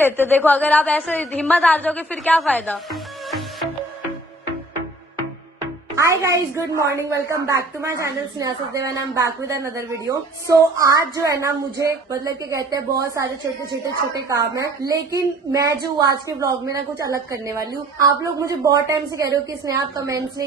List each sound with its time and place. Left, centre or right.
0.0 s a woman's voice: left
2.9 s music: centre
5.9 s a woman's voice: right